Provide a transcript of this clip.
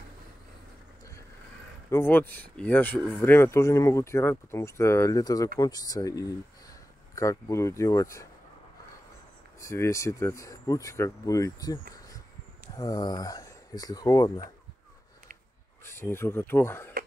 Ну вот, я ж время тоже не могу терять, потому что лето закончится, и как буду делать весь этот путь, как буду идти, если холодно. Не только то.